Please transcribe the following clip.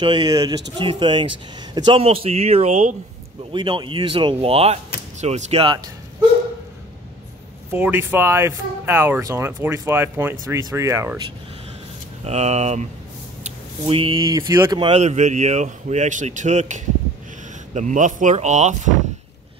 Show you just a few things. It's almost a year old, but we don't use it a lot. So it's got 45 hours on it, 45.33 hours. If you look at my other video, we actually took the muffler off.